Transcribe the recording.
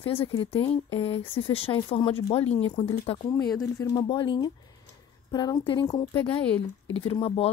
Defesa que ele tem é se fechar em forma de bolinha. Quando ele tá com medo, ele vira uma bolinha para não terem como pegar ele. Ele vira uma bola.